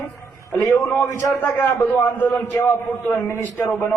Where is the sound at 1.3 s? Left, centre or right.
Left.